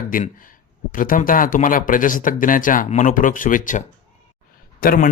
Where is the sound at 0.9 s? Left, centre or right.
Left.